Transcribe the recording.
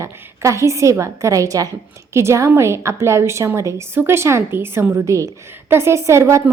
काही सेवा करायची आहे की ज्यामुळे आपल्या आयुष्यामध्ये सुख, शांती, समृद्धी येईल. तसेच सर्वात